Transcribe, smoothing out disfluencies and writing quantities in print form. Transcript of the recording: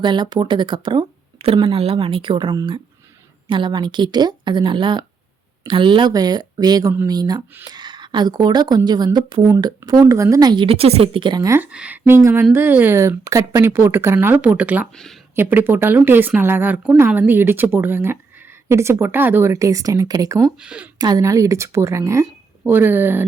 எல்லாம் போட்டதுக்கப்புறம் திரும்ப நல்லா வணக்கி விட்றோங்க. நல்லா வணக்கிட்டு அது நல்லா நல்லா வேகணும் மெயினாக. அது கூட கொஞ்சம் வந்து பூண்டு வந்து நான் இடித்து சேர்த்திக்கிறேங்க. நீங்கள் வந்து கட் பண்ணி போட்டுக்கிறனாலும் போட்டுக்கலாம். எப்படி போட்டாலும் டேஸ்ட் நல்லா தான் இருக்கும். நான் வந்து இடித்து போடுவேங்க. இடித்து போட்டால் அது ஒரு டேஸ்ட் எனக்கு கிடைக்கும். அதனால இடித்து போடுறேங்க. ஒரு